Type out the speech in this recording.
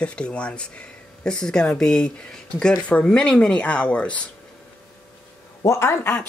50 ones. This is going to be good for many, many hours. Well, I'm